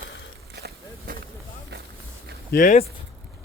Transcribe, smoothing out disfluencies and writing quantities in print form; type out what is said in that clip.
Jest?